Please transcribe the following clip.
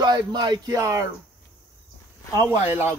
Drive my car a while ago.